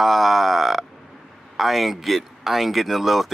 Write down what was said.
I ain't getting the little